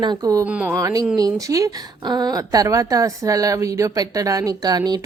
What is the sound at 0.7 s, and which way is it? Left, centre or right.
Speech, right.